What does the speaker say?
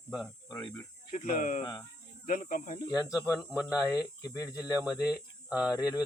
परळी बीड. तिथलं हा. झालं काम फायनल. यांचं पण म्हणणं आहे की बीड जिल्ह्यामध्ये रेल्वे.